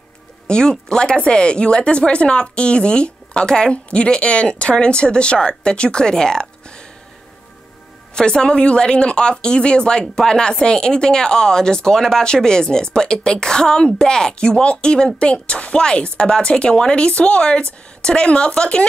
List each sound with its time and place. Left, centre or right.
0.5 s speech: centre
8.1 s a woman's voice: centre